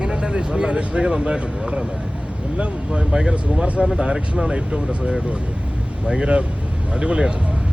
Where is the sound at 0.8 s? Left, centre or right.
Right.